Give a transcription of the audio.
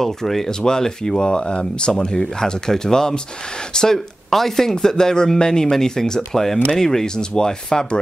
Heraldry as well, if you are someone who has a coat of arms. So I think that there are many, many things at play and many reasons why Fabre